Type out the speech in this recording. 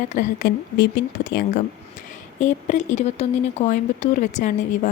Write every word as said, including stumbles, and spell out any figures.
ഛായാഗ്രാഹകൻ Vipin Puthiyankam. April ഇരുപത്തൊന്നിന് കോയമ്പത്തൂർ വെച്ചാണ് വിവാഹം.